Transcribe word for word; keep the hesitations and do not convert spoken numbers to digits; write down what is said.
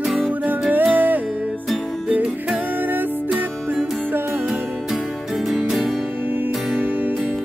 Alguna vez dejarás de pensar en mí.